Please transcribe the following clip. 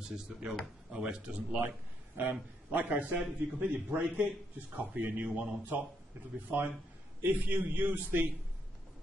That the old OS doesn't like. Like I said, if you completely break it, just copy a new one on top, it'll be fine. If you use the